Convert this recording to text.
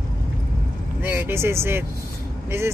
There, this is it. This is